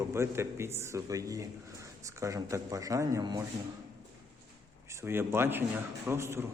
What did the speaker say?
Робити під свої, скажімо так, бажання, можна своє бачення простору.